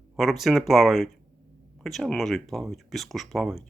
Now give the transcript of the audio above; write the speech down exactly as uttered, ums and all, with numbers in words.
Горобці не плавають. Хоча, може, й плавають, в піску ж плавають.